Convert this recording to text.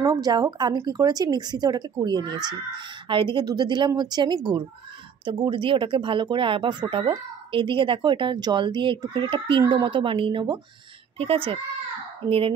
হোক যা হোক, আমি কী করেছি, মিক্সিতে ওটাকে কুড়িয়ে নিয়েছি। আর এদিকে দুধে দিলাম হচ্ছে আমি গুড়। তো গুড় দিয়ে ওটাকে ভালো করে আবার ফোটাবো। এইদিকে দেখো এটা জল দিয়ে একটুখানি একটা পিণ্ড মতো বানিয়ে নেবো, ঠিক আছে? নেড়ে।